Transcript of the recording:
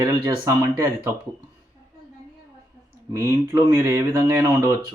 చర్యలు చేస్తామంటే అది తప్పు. మీ ఇంట్లో మీరు ఏ విధంగా అయినా ఉండవచ్చు.